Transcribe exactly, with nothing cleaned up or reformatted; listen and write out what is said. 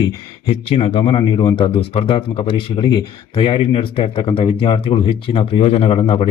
ಹೆಚ್ಚಿನ ಗಮನ ನೀಡುವಂಥದ್ದು. ಸ್ಪರ್ಧಾತ್ಮಕ ಪರೀಕ್ಷೆಗಳಿಗೆ ತಯಾರಿ ನಡೆಸ್ತಾ ಇರ್ತಕ್ಕಂಥ ವಿದ್ಯಾರ್ಥಿಗಳು ಹೆಚ್ಚಿನ ಪ್ರಯೋಜನಗಳನ್ನು ಪಡೆ.